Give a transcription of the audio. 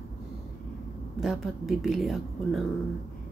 Dapat bibili ako ng